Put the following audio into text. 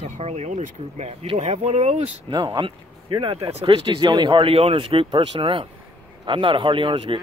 The Harley Owners Group mat. You don't have one of those? No, I'm. You're not that. Christy's the only Harley Owners Group person around. I'm not a Harley Owners Group.